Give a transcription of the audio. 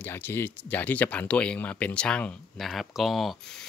อยากที่จะผันตัวเองมาเป็นช่างนะครับ ก็